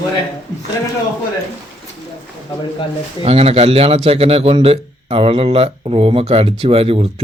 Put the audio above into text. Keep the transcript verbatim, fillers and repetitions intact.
അങ്ങനെ കല്യാണ ചെക്കനെ കൊണ്ട് അവളുള്ള റൂമൊക്കെ അടിച്ചു വാരി വൃത്തി.